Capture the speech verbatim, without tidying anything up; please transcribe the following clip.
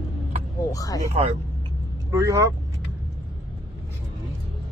โอ้ไข่ มีไข่ ดูครับ